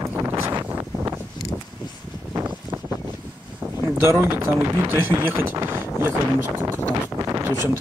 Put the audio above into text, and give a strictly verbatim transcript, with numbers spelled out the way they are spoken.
Находится. Дороги там убитые, ехать, ехали мы сколько там, с чем-то.